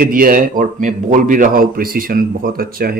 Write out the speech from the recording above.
दिया है और मैं बोल भी रहा हूँ, प्रिसीशन बहुत अच्छा है।